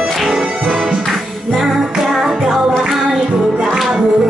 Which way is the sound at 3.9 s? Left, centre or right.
Right.